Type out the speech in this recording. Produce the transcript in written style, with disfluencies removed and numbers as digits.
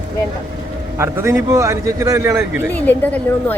വേണ്ട. അടുത്തത് ഇനിയിപ്പോ അനുചേച്ചിയുടെ കല്യാണമായിരിക്കില്ലേ? ഇല്ല ഇല്ല, എന്റെ കല്യാണമൊന്നും.